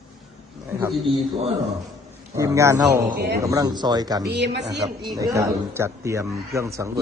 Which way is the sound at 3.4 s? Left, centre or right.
Centre.